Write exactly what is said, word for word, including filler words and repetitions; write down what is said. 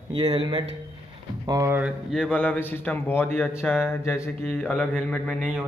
ये हेलमेट। और ये वाला भी सिस्टम बहुत ही अच्छा है, जैसे कि अलग हेलमेट में नहीं होता।